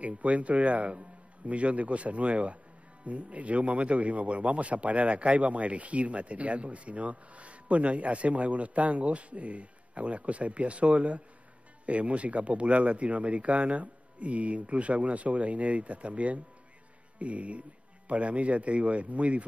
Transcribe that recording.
Encuentro era un millón de cosas nuevas. Llegó un momento que dijimos, bueno, vamos a parar acá y vamos a elegir material, porque si no. Bueno, hacemos algunos tangos, algunas cosas de Piazzolla, música popular latinoamericana, e incluso algunas obras inéditas también. Y para mí, ya te digo, es muy disfrutable.